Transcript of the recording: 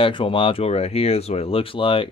Actual module right here is what it looks like.